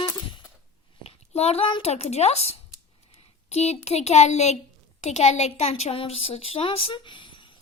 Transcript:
Lardan takacağız. Ki tekerlekten çamur sıçramasın.